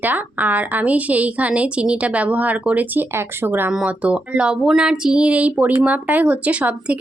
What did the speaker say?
আর আমি সেইখানে চিনিটা ব্যবহার করেছি 100 গ্রাম মতো। লবণ আর চিনির এই পরিমাপটাই হচ্ছে সব থেকে।